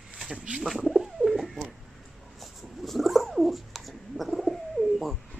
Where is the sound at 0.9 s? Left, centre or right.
Centre.